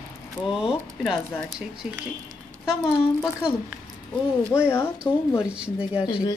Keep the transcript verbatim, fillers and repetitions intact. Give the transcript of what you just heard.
Hop, biraz daha çek çek çek. Tamam, bakalım. Oo, bayağı tohum var içinde gerçekten. Evet.